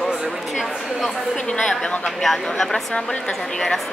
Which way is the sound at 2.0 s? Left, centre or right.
Centre.